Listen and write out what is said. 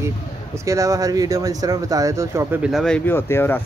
उसके अलावा हर वीडियो में जिस तरह मैं बता देता हूँ, शॉप पे बिल्ला भाई भी होते हैं और।